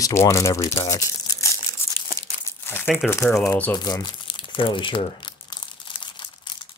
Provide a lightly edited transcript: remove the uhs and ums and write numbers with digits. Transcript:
One in every pack. I think they're parallels of them. Fairly sure.